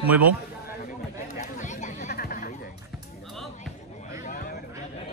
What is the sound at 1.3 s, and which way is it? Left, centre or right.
Chatter, left.